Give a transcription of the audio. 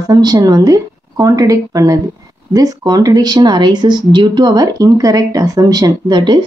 Assumption வந்து contradict பண்ணுது. This contradiction arises due to our incorrect assumption, that is,